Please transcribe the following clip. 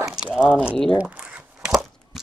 Johnny Eater.